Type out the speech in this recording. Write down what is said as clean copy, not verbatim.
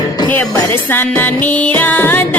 હે બરસાના નીરા.